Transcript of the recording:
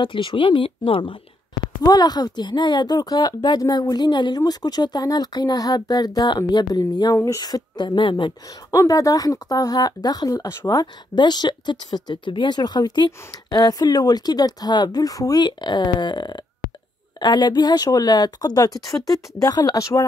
لي شوية mais normal. Voilà خوتي، هنايا دركا بعد ما ولينا للمسكوتشو تاعنا لقيناها باردة 100% ونشفت تماما، ومن بعد راح نقطعوها داخل ال hachoir باش تتفتت. Bien sûr خوتي، في الأول كي درتها بال fouet على بها شغل تقدر تتفتت داخل ال hachoir.